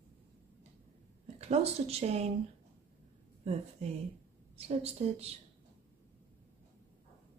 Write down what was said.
I close the chain with a slip stitch.